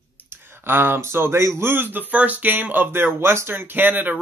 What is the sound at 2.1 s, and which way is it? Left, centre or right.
Speech, right.